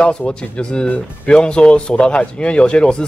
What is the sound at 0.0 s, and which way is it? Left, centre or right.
Speech, left.